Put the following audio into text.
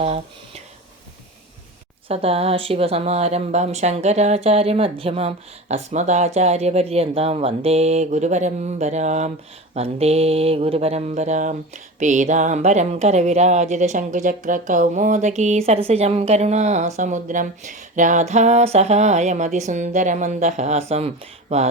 സദാശിവസമാരംഭാം ശങ്കരാചാര്യമധ്യമാം അസ്മദാചാര്യപര്യന്താം വന്ദേ ഗുരുപരമ്പരാം, വന്ദേ ഗുരുപരമ്പരാം. Peethambaram കരവിരാജിതശംഖുചക്രകൗമോദകീ സരസിജം കരുണാസമുദ്രം രാധാസഹായമതിസുന്ദരമന്ദഹാസം.